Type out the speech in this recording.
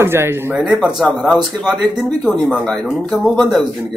मैंने पर्चा भरा, उसके बाद एक दिन भी क्यों नहीं मांगा इन्होंने? इनका मुंह बंद है उस दिन के।